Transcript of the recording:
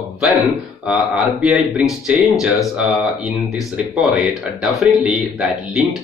When RBI brings changes in this repo rate, definitely that linked